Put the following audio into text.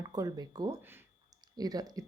ಮಾಡ್ಕೊಳ್ಬೇಕು.